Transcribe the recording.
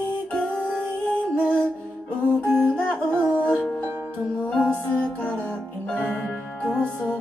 が今僕らを灯すから今こそ。